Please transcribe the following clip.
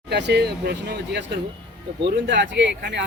কাছে প্রশ্ন জিজ্ঞাসা করবো। তো বরুণ দা আজকে এখানে।